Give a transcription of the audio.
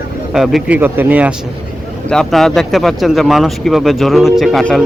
বিক্রি করতে নিয়ে আসে। আপনারা দেখতে পাচ্ছেন যে মানুষ কিভাবে জড়ো হচ্ছে কাঁঠাল।